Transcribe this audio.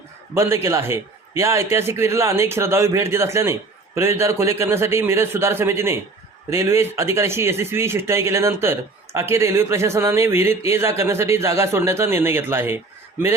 बंद केला आहे. या ऐतिहासिक विहिरीला अनेक श्रद्धाळू भेट देत असल्याने प्रवेशद्वार खुले करण्यासाठी मिरज सुधार समितीने रेल्वे अधिकाऱ्याशी यशस्वी शिष्टाई केल्यानंतर अखेर रेल्वे प्रशासनाने विहिरीत ये जा करण्यासाठी जागा सोडण्याचा निर्णय घेतला आहे. मिरज.